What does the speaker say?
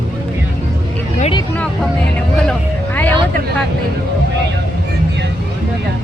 એ ઘડીક ન ખમે એને, બોલો. આ ઉતર ભાગ લઈ લીધો.